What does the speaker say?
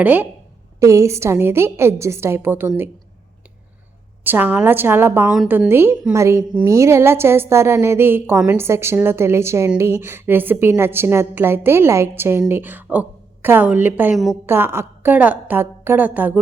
Taste అనేది adjust అయిపోతుంది. చాలా చాలా బాగుంటుంది. మరి మీరు ఎలా చేస్తారనేది కామెంట్ సెక్షన్లో తెలియచేయండి. రెసిపీ నచ్చినట్లయితే లైక్ చేయండి. ఒక్క ఉల్లిపాయ ముక్క అక్కడ తక్కడ.